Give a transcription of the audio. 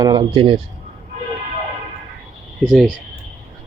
আবদিনের। জি।